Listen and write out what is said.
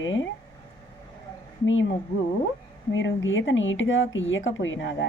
మీ ముగ్గు మీరు గీత నీట్గా గీయకపోయినా.